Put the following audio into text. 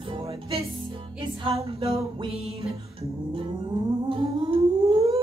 For this is Halloween. Ooh.